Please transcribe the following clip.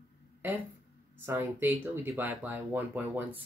F sine theta, we divide by 1.16.